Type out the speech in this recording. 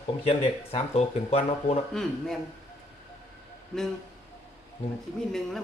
ผมเขียนเลขสามตัวขึ้นก่อนเนาะปูเนาะ อืมแม่นหนึ่ง หนึ่ง มันสิมีหนึ่งน